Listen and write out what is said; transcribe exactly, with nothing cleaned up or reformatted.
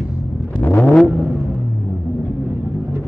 (no speech)